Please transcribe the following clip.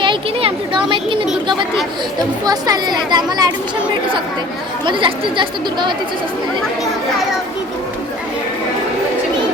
आहे की नाही, आमचे डॉम आहेत की नाही दुर्गावती, तर फर्स्ट आलेलं आहे, तर आम्हाला ॲडमिशन भेटू शकते. म्हणजे जास्तीत जास्त दुर्गावतीचंच असणार आहे.